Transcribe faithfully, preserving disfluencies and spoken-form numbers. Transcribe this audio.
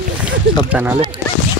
सबजनाले।